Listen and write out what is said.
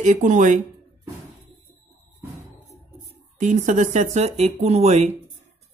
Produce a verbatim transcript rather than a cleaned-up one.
एकूण वय, तीन सदस्याचं एकूण वय.